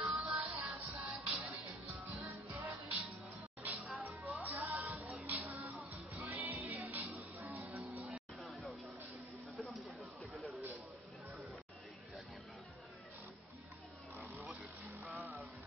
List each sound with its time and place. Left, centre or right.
0.0 s music: right
8.4 s a sound: centre
14.1 s vehicle: right